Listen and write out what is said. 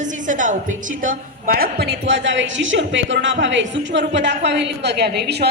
सदा उपेक्षित. बाळकपणे तुवा जावे, शिष्य रूपे करुणा भावे, सूक्ष्म रूप दाखवावे, लिंग घ्यावे विश्वास.